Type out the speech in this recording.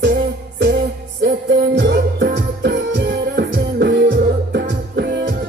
Se te nota que quieres de mi boca.